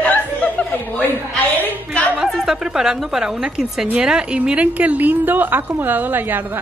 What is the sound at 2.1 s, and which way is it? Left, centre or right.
A woman's voice, centre.